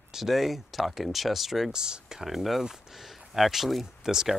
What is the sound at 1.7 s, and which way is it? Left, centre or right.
Speech, centre.